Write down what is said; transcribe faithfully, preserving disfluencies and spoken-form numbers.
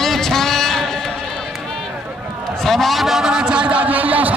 छे समान आना चाहिए।